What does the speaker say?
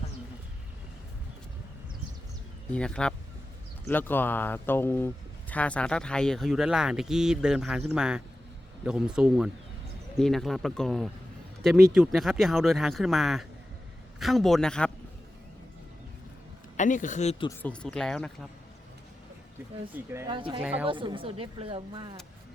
นี่นะครับ แล้วก็ตรงชาสารไทยเขาอยู่ด้านล่างตะกี้เดินผ่านขึ้นมา เดี๋ยวผมซูมก่อน นี่นะครับแล้วก็ จะมีจุดนะครับที่เราเดินทางขึ้นมา ข้างบนนะครับ อันนี้ก็คือจุดสูงสุดแล้วนะครับ เราใช้คำว่าสูงสุดได้เปลืองมาก